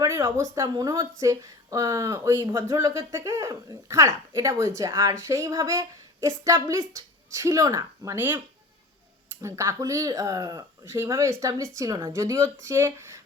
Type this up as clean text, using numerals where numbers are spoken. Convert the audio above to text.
বাড়ির অবস্থা মনে হচ্ছে ওই ভদ্রলোকের থেকে খারাপ, এটা বলছে। আর সেইভাবে এস্টাবলিশড ছিল না, মানে কাকুলির সেইভাবে এস্টাবলিশ ছিল না, যদিও সে।